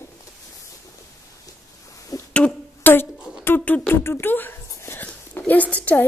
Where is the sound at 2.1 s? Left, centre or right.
Left.